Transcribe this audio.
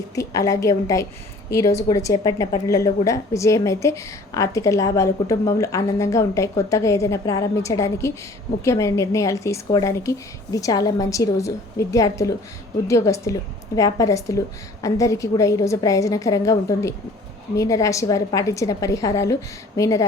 శక్తి అలాగే ఉంటాయి. ఈరోజు కూడా చేపట్టిన పనులలో కూడా విజయం అయితే ఆర్థిక లాభాలు, కుటుంబంలో ఆనందంగా ఉంటాయి. కొత్తగా ఏదైనా ప్రారంభించడానికి, ముఖ్యమైన నిర్ణయాలు తీసుకోవడానికి ఇది చాలా మంచి రోజు. విద్యార్థులు, ఉద్యోగస్తులు, వ్యాపారస్తులు అందరికీ కూడా ఈరోజు ప్రయోజనకరంగా ఉంటుంది. మీనరాశి వారు పాటించిన పరిహారాలు. మీనరాశి.